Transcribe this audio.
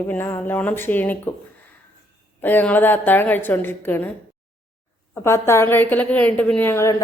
പിന്നെ നല്ലോണം ക്ഷീണിക്കും. അപ്പോൾ ഞങ്ങളത് അത്താഴം കഴിച്ചുകൊണ്ടിരിക്കുകയാണ്. അപ്പോൾ അത്താഴം കഴിക്കലൊക്കെ കഴിഞ്ഞിട്ട് പിന്നെ ഞങ്ങൾ.